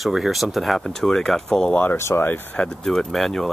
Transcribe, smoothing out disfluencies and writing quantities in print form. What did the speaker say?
Over here, something happened to it. It got full of water, so I've had to do it manually.